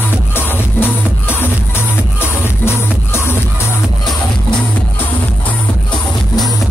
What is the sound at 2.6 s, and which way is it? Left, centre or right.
Music, left.